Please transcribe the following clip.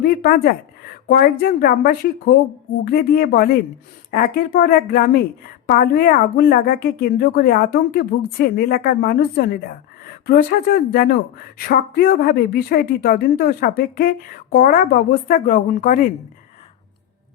প্রবীর পাঁজার। কয়েকজন গ্রামবাসী ক্ষোভ উগরে দিয়ে বলেন, একের পর এক গ্রামে পালুয়ে আগুন লাগাকে কেন্দ্র করে আতঙ্কে ভুগছেন এলাকার মানুষজনেরা। প্রশাসন যেন সক্রিয়ভাবে বিষয়টি তদন্ত সাপেক্ষে কড়া ব্যবস্থা গ্রহণ করেন।